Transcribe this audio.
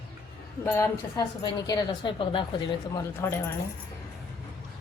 बघा, आमच्या सासूबाईंनी केलेला स्वयंपाक दाखवते मी तुम्हाला थोड्या वेळाने.